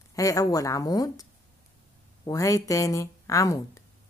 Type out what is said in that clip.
هي أول عمود وهي تاني عمود.